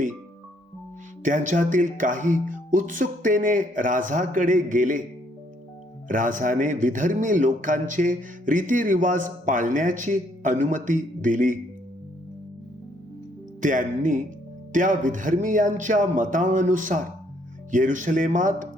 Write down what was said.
त्यांच्यातील काही उत्सुकतेने राजाकडे गेले. राजाने विधर्मी लोकांचे रीतिरिवाज पाळण्याची अनुमती दिली. त्यांनी त्या विधर्मीयांच्या मतानुसार येरुशलेमात.